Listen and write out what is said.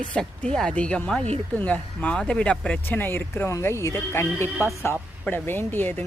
சக்தி அதிகமாக இருக்குங்க. மாதவிடா பிரச்சனை இருக்கிறவங்க இதை கண்டிப்பாக சாப்பிட வேண்டியதுங்க.